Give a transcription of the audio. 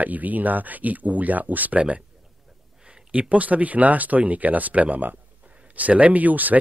I vina i ulja u spreme. I postavih nastojnike na spremama. Selemiju.